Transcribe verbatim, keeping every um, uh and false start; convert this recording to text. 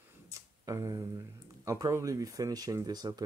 Um, I'll probably be finishing this up.